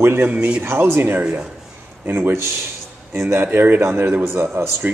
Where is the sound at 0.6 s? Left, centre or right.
Right.